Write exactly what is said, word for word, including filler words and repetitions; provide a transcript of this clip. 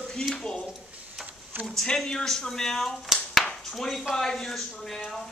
People who ten years from now, twenty-five years from now,